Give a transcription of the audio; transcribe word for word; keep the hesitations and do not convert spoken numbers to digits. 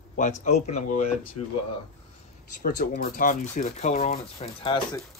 While it's open, I'm going to go ahead to uh, spritz it one more time. You see the color on it, it's fantastic.